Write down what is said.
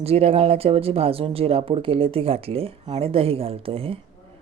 जिरं घालण्याच्या ऐवजी भाजून जिरापूड केले ती घातले आणि दही घालतो आहे.